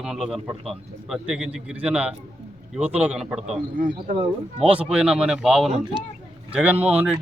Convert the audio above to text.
కనపడుతోంది. ప్రత్యేకించి గిరిజన యువతలో కనపడుతోంది. మోసపోయినామనే భావన ఉంది. జగన్మోహన్ రెడ్డి.